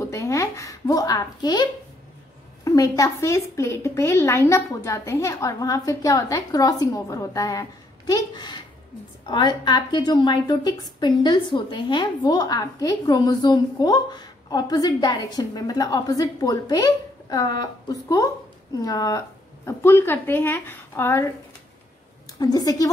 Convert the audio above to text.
होते हैं वो आपके मेटाफेज प्लेट पे लाइन अप हो जाते हैं और वहां फिर क्या होता है, क्रॉसिंग ओवर होता है, ठीक। और आपके जो माइटोटिक स्पिंडल्स होते हैं वो आपके क्रोमोसोम को ऑपोजिट डायरेक्शन पे, मतलब ऑपोजिट पोल पे उसको पुल करते हैं और जिससे कि वो